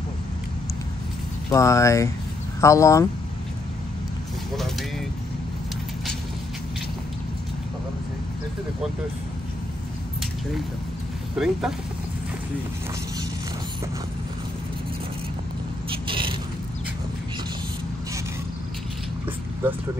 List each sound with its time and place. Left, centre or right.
1.5 s speech: centre
11.3 s speech: centre
15.9 s a sound: centre